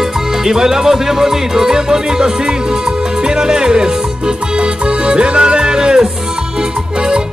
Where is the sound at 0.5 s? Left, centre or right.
Centre.